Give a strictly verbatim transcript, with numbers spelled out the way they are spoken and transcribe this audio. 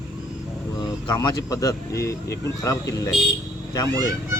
अ, कामाची पद्धत ही एकूण खराब केलेली आहे. त्यामुळे.